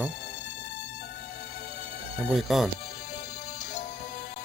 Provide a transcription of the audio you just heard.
해보니까.